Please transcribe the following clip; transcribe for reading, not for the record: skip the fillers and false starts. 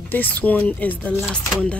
This one is the last one that